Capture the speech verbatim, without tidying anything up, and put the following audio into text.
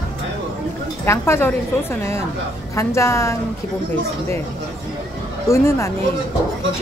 양파절임 소스는 간장 기본 베이스인데 은은하니.